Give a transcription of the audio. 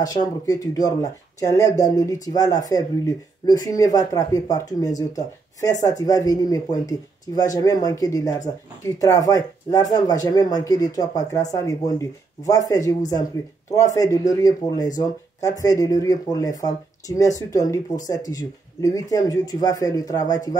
Chambre que tu dors là, tu enlèves dans le lit, tu vas la faire brûler. Le fumier va attraper partout mes autres. Fais ça, tu vas venir me pointer. Tu vas jamais manquer de l'argent. Tu travailles, l'argent ne va jamais manquer de toi par grâce à le bon Dieu. Va faire, je vous en prie. 3 feuilles de laurier pour les hommes, 4 feuilles de laurier pour les femmes. Tu mets sur ton lit pour 7 jours. Le 8e jour, tu vas faire le travail, tu vas